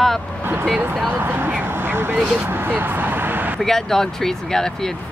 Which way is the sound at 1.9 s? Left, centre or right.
Right.